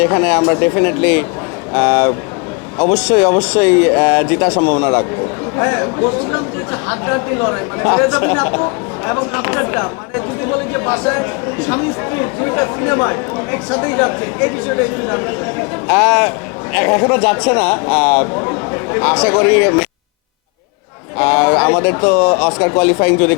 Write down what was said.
এখানে আমরা ডেফিনেটলি অবশ্যই অবশ্যই জিতার সম্ভাবনা রাখবো। হ্যাঁ, বলছিলাম যে হচ্ছে হাড্ডাহাড্ডি লড়াই, মানে মেহজাবিন আপু এবং আপনারটা, মানে যদি বলি যে বাসায় স্বামী স্ত্রী দুইটা সিনেমায় একসাথেই যাচ্ছে, এই বিষয়টা একটু জানতে চাই। এখনো যাচ্ছে না। আশা করি আমাদের তো অস্কার কোয়ালিফাইং যদি।